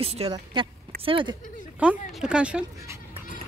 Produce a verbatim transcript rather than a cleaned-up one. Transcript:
İstiyorlar. Gel. Sev hadi. Komm, du kannst schon.